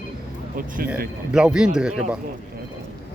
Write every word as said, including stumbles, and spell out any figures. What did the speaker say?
Po trzy dychy. Blauwindry chyba.